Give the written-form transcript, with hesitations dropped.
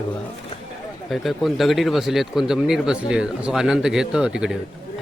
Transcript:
बघा, काही काही कोण दगडीर बसलेत, कोण जमिनीवर बसलेत, असो आनंद घेत तिकडे.